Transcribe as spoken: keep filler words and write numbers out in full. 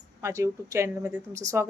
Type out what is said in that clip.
माझ्या यूट्यूब चॅनलमध्ये तुमचं स्वागत.